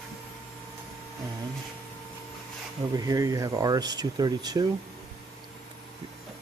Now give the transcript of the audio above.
And over here you have RS-232.